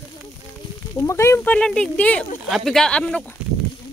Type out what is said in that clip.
Umagayon pala digdi. Apiga amno.